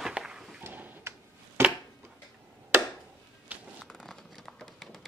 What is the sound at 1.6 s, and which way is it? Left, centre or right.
Chopping, right.